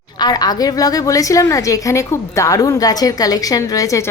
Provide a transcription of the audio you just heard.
আর আগের ব্লগে বলেছিলাম না যে এখানে খুব দারুণ গাছের কালেকশন রয়েছে।